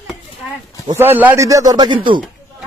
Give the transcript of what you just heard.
হোসাইন লাঠি দিয়ে ধরবা কিন্তু।